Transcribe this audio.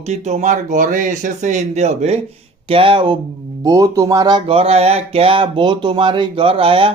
কি তোমার ঘরে এসেছে হিন্দি হবে ক্যা বো তোমারা ঘর আয়া, ক্যা বো তোমারি ঘর আয়া।